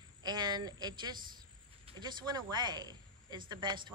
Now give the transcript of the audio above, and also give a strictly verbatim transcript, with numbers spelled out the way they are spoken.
And it just, it just went away is the best way.